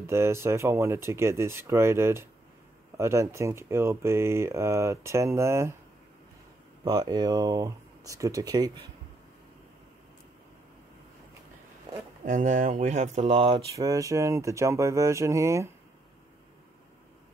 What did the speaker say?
There, so if I wanted to get this graded, I don't think it'll be 10 there, but it's good to keep. And then we have the large version, the jumbo version here.